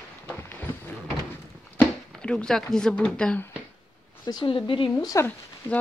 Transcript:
Рюкзак не забудь, да. Стасюля, бери мусор.